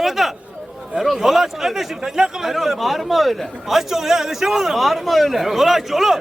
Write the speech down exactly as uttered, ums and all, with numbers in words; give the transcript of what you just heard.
Yolu aç kardeşim, sen ne kadar? Erol bağırma öyle. Aç yolu ya, öyle şey mi olur? Bağırma öyle. Yolu aç yolu.